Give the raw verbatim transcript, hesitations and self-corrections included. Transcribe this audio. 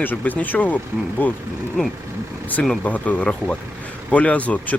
Книжок, без нічого, бо, ну, сильно багато рахувати. Поліазот.